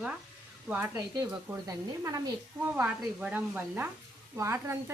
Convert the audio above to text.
Water అయితే ఇవ్వకూడదండి. మనం ఎక్కువ వాటర్ ఇవ్వడం వల్ల వాటర్ అంతా